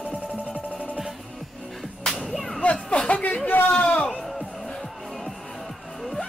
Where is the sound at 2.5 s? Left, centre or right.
Left.